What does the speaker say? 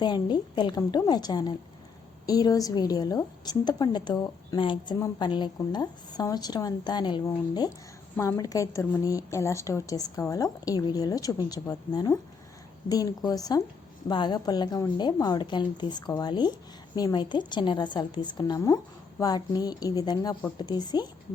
అండి, welcome to my channel. ఈరోజు వీడియోలో చింతపండుతో మ్యాక్సిమం పని లేకుండా సంవత్సరం అంతా నిల్వ ఉండే మామిడికాయ తురుముని ఎలా స్టోర్ చేసుకోవాలో ఈ వీడియోలో చూపించబోతున్నాను. దీనికోసం బాగా పుల్లగా ఉండే మామిడికాయలను తీసుకోవాలి. మేమైతే చిన్న రసాలు తీసుకున్నాము. వాటిని ఈ విధంగా పొట్టు తీసి